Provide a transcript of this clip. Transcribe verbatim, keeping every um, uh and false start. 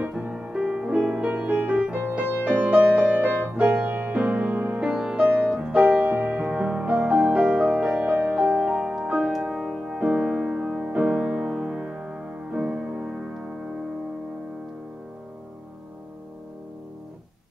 (no speech)